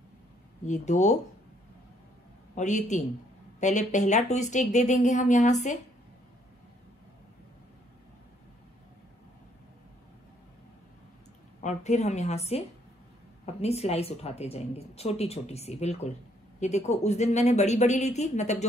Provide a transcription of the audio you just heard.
ये 2 और ये 3। पहले पहला ट्विस्ट एक दे देंगे हम यहाँ से, और फिर हम यहाँ से अपनी स्लाइस उठाते जाएंगे, छोटी छोटी सी बिल्कुल। ये देखो, उस दिन मैंने बड़ी बड़ी ली थी, मतलब जो।